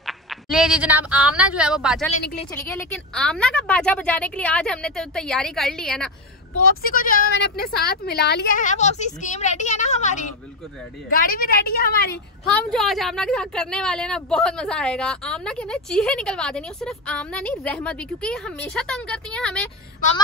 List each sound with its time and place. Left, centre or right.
0.0 s a woman's voice: centre
6.6 s speech: left
12.5 s a woman's voice: centre